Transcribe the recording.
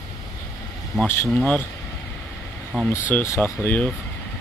Maşınlar hamısı saxlayıb.